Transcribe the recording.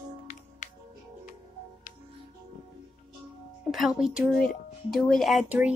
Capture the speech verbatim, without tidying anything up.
I'll probably do it do it at three.